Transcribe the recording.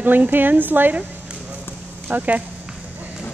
Pins later? Okay.